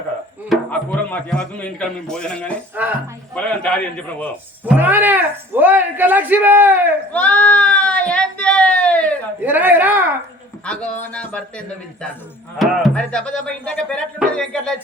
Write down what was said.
ఆ కూరలు మాకేమవుతుంది, ఇంటికాడ మేము భోజనం కానీ పొలగాని తయారు అని చెప్పిన పోదాం. పోనానే. ఓ ఇంకా లక్ష్మి. ఏంది? ఎరా ఎరా. అగో నా భర్త ఏందో పిలుస్తాడు. మరి దెబ్బ దెబ్బ ఇంటాక పెరట్లున్నది వెంకటలక్ష్మి.